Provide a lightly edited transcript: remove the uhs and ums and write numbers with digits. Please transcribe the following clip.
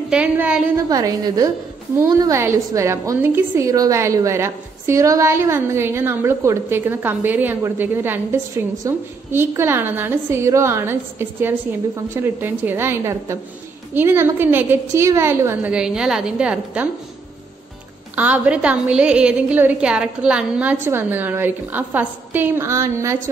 Return value എന്ന് പറയുന്നത് മൂന്ന് വാല്യൂസ് വരാം. ഒന്നെങ്കിൽ സീറോ വാല്യൂ വരാം. സീറോ വാല്യൂ വന്നു കഴിഞ്ഞാൽ നമ്മൾ കൊടുത്തേക്കുന്ന, കമ്പയർ ചെയ്യാൻ കൊടുത്തേക്കുന്ന രണ്ട് സ്ട്രിങ്സും ഈക്വൽ ആണെന്നാണ്, സീറോ ആണ് strcmp function return ചെയ്താൽ അതിന്റെ അർത്ഥം. ഇനി നമുക്ക് നെഗറ്റീവ് വാല്യൂ വന്നു കഴിഞ്ഞാൽ അതിന്റെ അർത്ഥം അവർ തമ്മിൽ ഏതെങ്കിലും ഒരു ക്യാരക്ടറിൽ അൺമാച്ച് വന്ന് കാണുമായിരിക്കും. ആ ഫസ്റ്റ് ടൈം ആ അൺമാച്ച്.